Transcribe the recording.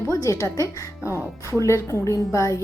যেটাতে ফুলের কুঁড়ি বা।